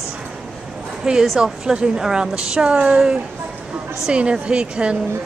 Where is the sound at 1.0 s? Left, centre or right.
Centre.